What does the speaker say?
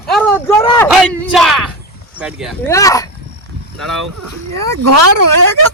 আরো জোরে। আচ্ছা, बैठ गया। দাঁড়াও। ঘর হয়ে গেছে।